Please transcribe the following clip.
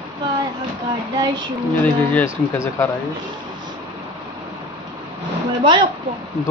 ये देखिए जी आइसक्रीम कैसे खा रहा है। Bye bye.